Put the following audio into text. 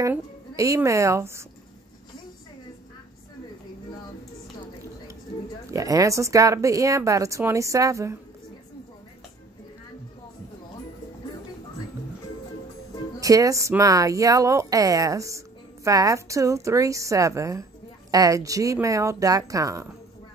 Emails. Your answers got to be in by the 27th. kissmyyellowass5237@gmail.com.